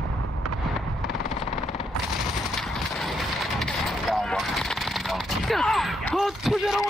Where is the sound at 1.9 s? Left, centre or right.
Centre.